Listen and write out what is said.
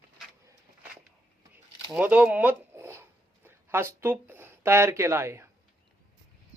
मधोमध हा स्तूप तयार केला आहे.